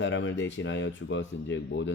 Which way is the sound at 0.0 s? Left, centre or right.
Left.